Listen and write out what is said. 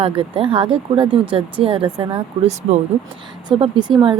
ಆಗುತ್ತೆ. ಹಾಗೆ ಕೂಡ ನೀವು ಜಜ್ಜಿ ಆ ರಸನ ಕುಡಿಸ್ಬೋದು. ಸ್ವಲ್ಪ ಬಿಸಿ ಮಾಡಿದ್ರೆ.